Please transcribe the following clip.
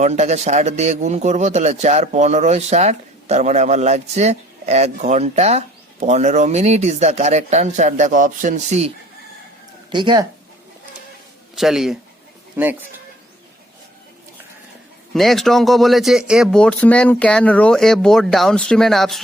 ঘন্টাকে 60 দিয়ে গুণ করব, তাহলে 4 15 60, তার মানে আমার লাগছে 1 ঘন্টা 15 minute is the correct answer. দেখো, অপশন সি। ঠিক আছে, चलिए নেক্সট। নেক্সট অঙ্ক বলেছে, a boatsman can row a boat downstream and upstream.